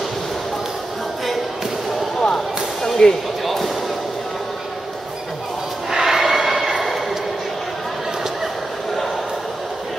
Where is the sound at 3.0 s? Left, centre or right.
Left.